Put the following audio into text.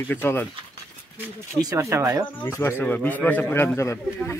चलन 20 वर्ष भयो। 20 वर्ष भयो, 20 वर्ष पुरानो चलन।